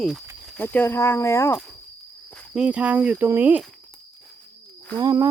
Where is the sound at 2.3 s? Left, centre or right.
Centre.